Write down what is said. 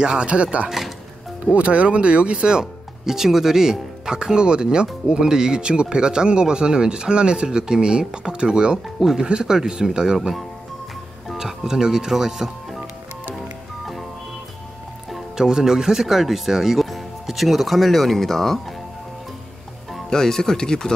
야, 찾았다. 오, 자, 여러분들 여기 있어요. 이 친구들이 다 큰 거거든요. 오, 근데 이 친구 배가 작은 거 봐서는 왠지 산란했을 느낌이 팍팍 들고요. 오, 여기 회색깔도 있습니다, 여러분. 자, 우선 여기 들어가 있어. 자, 우선 여기 회색깔도 있어요. 이 친구도 카멜레온입니다. 야, 이 색깔 되게 이쁘다.